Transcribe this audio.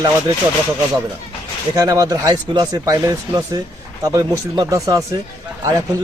আমাদের চর দখল করা যাবে না। এখানে আমাদের হাই স্কুল আছে, প্রাইমারি স্কুল আছে, তারপরে মসজিদ মাদ্রাসা আছে। আর এখন।